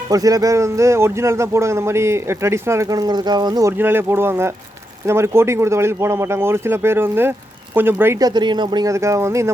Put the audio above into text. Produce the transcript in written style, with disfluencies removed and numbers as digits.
ஒரு சில பேர் வந்து ஒரிஜினல் தான் போடுவாங்க. இந்த மாதிரி ட்ரெடிஷ்னலாக இருக்கணுங்கிறதுக்காக வந்து ஒரிஜினலே போடுவாங்க. இந்த மாதிரி கோட்டிங் கொடுத்த வளையல் போட மாட்டாங்க. ஒரு சில பேர் வந்து கொஞ்சம் பிரைட்டாக தெரியணும் அப்படிங்கிறதுக்காக வந்து இந்த